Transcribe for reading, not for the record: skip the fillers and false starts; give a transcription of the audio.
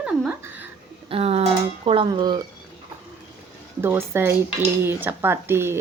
நம்ம குழம்பு, தோசை, இட்லி, சப்பாத்தி.